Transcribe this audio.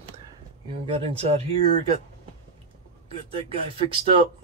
You know, got inside here, got that guy fixed up.